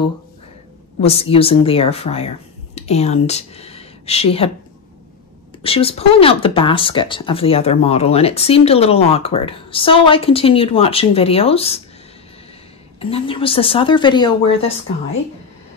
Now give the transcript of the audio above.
Was using the air fryer, and she was pulling out the basket of the other model, and it seemed a little awkward. So I continued watching videos, and then there was this other video where this guy